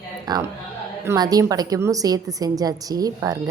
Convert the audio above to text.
மதியம் படைக்கவும் சேர்த்து செஞ்சாச்சு பாருங்கள்.